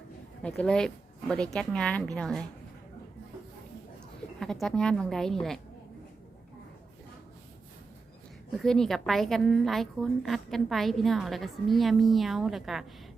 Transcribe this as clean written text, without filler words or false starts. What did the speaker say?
แล้วก็เลยบ่ได้จัดงานพี่น้องเอ้ย หากจัดงานบางใดนี่แหละ เมื่อคืนนี่ก็ไปกันหลายคนอัดกันไปพี่น้องแล้วก็สิมียาเมียวแล้วก็